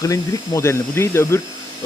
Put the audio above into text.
Glendrick modelini, bu değil de öbür.